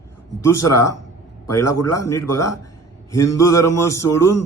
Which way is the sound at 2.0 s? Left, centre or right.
Left.